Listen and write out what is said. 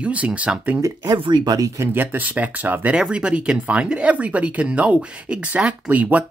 Using something that everybody can get the specs of, that everybody can find, that everybody can know exactly what